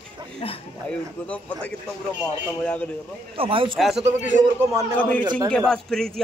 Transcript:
भाई उनको तो पता कितना बुरा मारता, मजाक नहीं कर रहा। तो भाई उसको ऐसा तो मैं किसी और को मारने का मन करता है कबीर सिंह के मेरा। पास प्रीति।